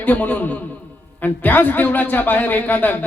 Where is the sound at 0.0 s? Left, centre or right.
Left.